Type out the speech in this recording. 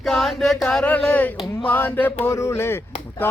Kante കരളെ ഉമ്മാന്റെ പൊരുളെ.